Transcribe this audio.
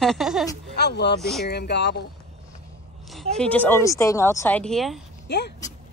I love to hear him gobble. So you just always staying outside here? Yeah.